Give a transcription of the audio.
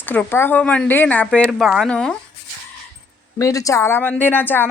కృపా హోమ్ అండి. నా పేరు భాను. మీరు చాలామంది నా ఛానల్.